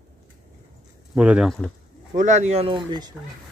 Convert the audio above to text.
Bo'ladigan qilib. Bo'ladigan 15 million.